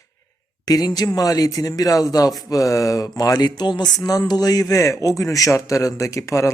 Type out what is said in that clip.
Pirincin maliyetinin biraz daha maliyetli olmasından dolayı ve o günün şartlarındaki para.